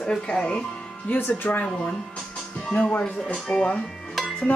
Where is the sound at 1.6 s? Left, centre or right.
Centre.